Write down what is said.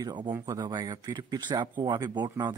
फिर ओबम को दबाएगा, फिर से आपको वहाँ पे वोट now.